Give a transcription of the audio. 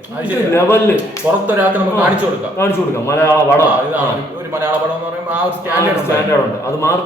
ലെവലില് പുറത്തൊരാൾക്ക് നമുക്ക് കാണിച്ചു കൊടുക്കാം. കാണിച്ചു കൊടുക്കാം മലയാള പടം. ഇതാണ് ഒരു മലയാള പടം എന്ന് പറയുമ്പോൾ ആ ഒരു സ്റ്റാൻഡേർഡ്. സ്റ്റാൻഡേർഡ് ഉണ്ട്. അത്.